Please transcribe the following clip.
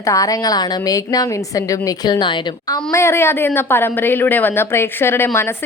താരങ്ങളാണ് മേഘ്ന വിൻസെന്റും നിഖിൽ നായരും. അമ്മയറിയാതെ എന്ന പരമ്പരയിലൂടെ വന്ന് പ്രേക്ഷകരുടെ മനസ്സ്